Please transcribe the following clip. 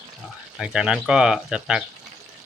หลังจากนั้นก็จะตัก